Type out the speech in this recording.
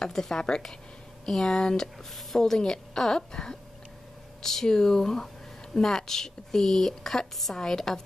Of the fabric and folding it up to match the cut side of.